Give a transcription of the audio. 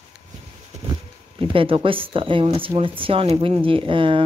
Ripeto, questa è una simulazione, quindi.